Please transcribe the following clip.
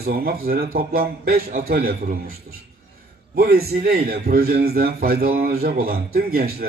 Olmak üzere toplam 5 atölye kurulmuştur. Bu vesileyle projemizden faydalanacak olan tüm gençlere